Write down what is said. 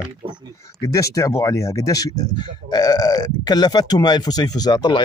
قديش تعبوا عليها، قديش كلفتهم هاي الفسيفساء. طلع.